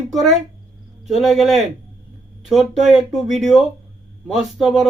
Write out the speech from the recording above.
করে চলে গেলেন। ছোট্ট একটু ভিডিও, মস্ত বড়।